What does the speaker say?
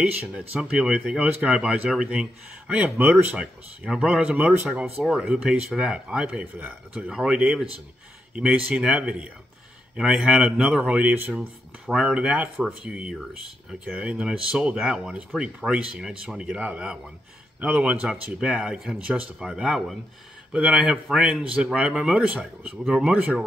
That some people may think, oh, this guy buys everything. I have motorcycles. You know, my brother has a motorcycle in Florida. Who pays for that? I pay for that. It's a Harley Davidson. You may have seen that video. And I had another Harley Davidson prior to that for a few years. Okay, and then I sold that one. It's pretty pricey, and I just wanted to get out of that one. Another one's not too bad. I can justify that one. But then I have friends that ride my motorcycles. We'll go motorcycle.